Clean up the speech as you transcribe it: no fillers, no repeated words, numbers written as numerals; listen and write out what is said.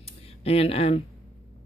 And